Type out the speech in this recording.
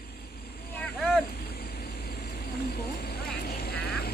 Lên.